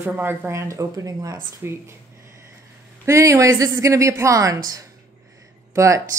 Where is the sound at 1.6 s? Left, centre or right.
Right.